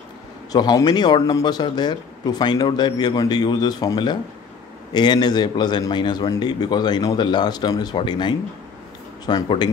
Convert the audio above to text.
So how many odd numbers are there? To find out that, we are going to use this formula. An is a plus n minus 1d, because I know the last term is 49. So I'm putting